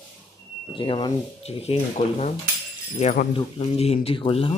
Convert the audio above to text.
যে এখন চেকিং করলাম, যে এখন ঢুকলাম, যে এন্ট্রি করলাম।